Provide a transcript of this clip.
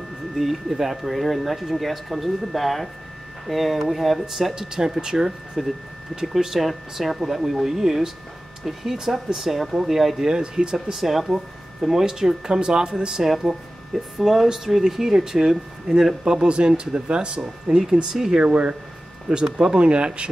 The evaporator, and nitrogen gas comes into the back, and we have it set to temperature for the particular sample that we will use. It heats up the sample. The idea is it heats up the sample, the moisture comes off of the sample, it flows through the heater tube, and then it bubbles into the vessel. And you can see here where there's a bubbling action.